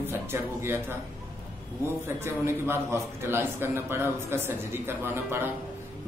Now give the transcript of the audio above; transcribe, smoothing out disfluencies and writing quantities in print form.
Fracture हो गया था। वो फ्रैक्चर होने के बाद हॉस्पिटलाइज करना पड़ा, उसका सर्जरी करवाना पड़ा।